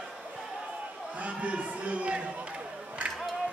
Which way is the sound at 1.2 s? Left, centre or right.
Right.